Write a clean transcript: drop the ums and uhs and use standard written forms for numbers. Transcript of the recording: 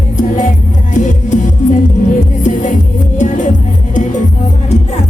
แสลงใจ จะมีแต่แสลงเฮียหรือไม่ได้เป็นสวรรค์